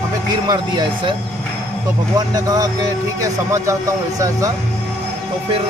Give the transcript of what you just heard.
हमें तीर मार दिया ऐसे। तो भगवान ने कहा कि ठीक है, क्षमा चाहता हूँ ऐसा ऐसा। तो फिर।